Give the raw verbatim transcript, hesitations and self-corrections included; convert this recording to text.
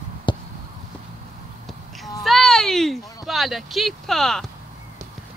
Save by the keeper.